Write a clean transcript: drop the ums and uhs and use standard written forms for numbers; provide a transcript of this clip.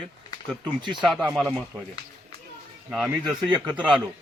तर तुमची साथ आम्हाला महत्वाची आहे. आम्ही जसं एकत्र आलो.